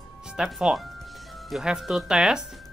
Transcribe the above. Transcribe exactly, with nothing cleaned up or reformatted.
Step four. You have to test.